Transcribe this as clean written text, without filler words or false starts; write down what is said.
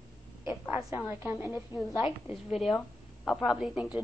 If I sound like him, and if you like this video, I'll probably think to